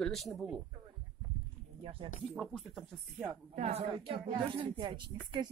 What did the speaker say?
Значить, не було. Їх пропустять там зараз. Так, дуже вдячні. Скажіть.